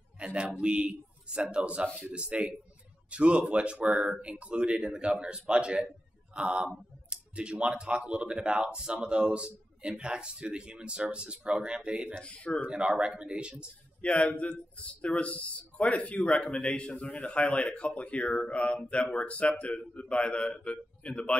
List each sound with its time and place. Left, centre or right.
0.2 s speech: right
12.2 s speech: left
12.6 s speech: right
14.0 s speech: left